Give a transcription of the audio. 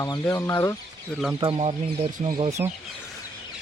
మంది ఉన్నారు. వీళ్ళంతా మార్నింగ్ దర్శనం కోసం.